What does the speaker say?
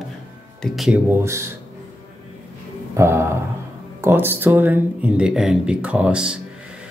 The cables got stolen in the end because